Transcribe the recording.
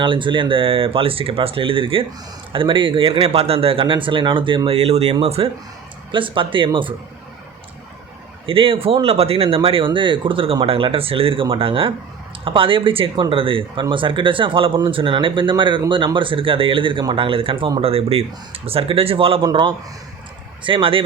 4ன்னு சொல்லி அந்த ballistic capacity எழுதியிருக்கு. அது மாதிரி ஏற்கனவே பார்த்த அந்த கண்டென்சரில் 470 MF plus 10 MF. இதே ஃபோனில் பார்த்தீங்கன்னா இந்த மாதிரி வந்து கொடுத்துருக்க மாட்டாங்க, லெட்டர்ஸ் எழுதியிருக்க மாட்டாங்க. அப்போ அதை எப்படி செக் பண்ணுறது? இப்போ நம்ம சர்க்யூட் வச்சு ஃபாலோ பண்ணணும்னு சொன்னேன் நான். இப்போ இந்த மாதிரி இருக்கும்போது நம்பர்ஸ் இருக்குது, அதை எழுதியிருக்க மாட்டாங்களே, இது கன்ஃபார்ம் பண்ணுறது எப்படி? இப்போ சர்க்யூட் வச்சு ஃபாலோ பண்ணுறோம், சேம் அதே.